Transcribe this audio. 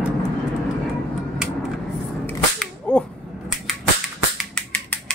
Oh.